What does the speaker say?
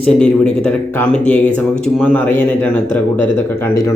എന്റെ ഒരു വീഡിയോക്ക് താഴെ കമൻറ്റ് ചെയ്യുക ഗൈസ്. നമുക്ക് ചുമ്മാ ഒന്ന് അറിയാനായിട്ടാണ് എത്ര കൂട്ടുകാർ ഇതൊക്കെ കണ്ടിട്ടുണ്ട്.